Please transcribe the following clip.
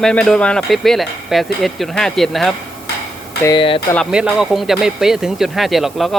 ไม่โดยประมาณหรอกเป๊ะๆแหละ 81.57 นะครับ แต่ตลับเมตรเราก็คงจะไม่เป๊ะถึงจุด57หรอกเราก็